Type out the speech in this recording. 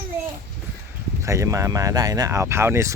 ใครจะมามาได้นะอ่าวพร้าวใน